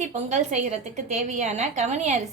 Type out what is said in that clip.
பொங்கல் செய்கிறதுக்கு தேவையான கவனி அரிசி.